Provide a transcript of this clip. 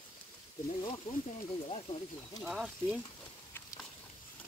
Que me llevó juntos, no se llevar, como dice la gente. Ah, sí.